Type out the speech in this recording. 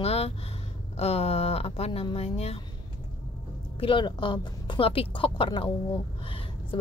Apa namanya, bunga peacock warna ungu.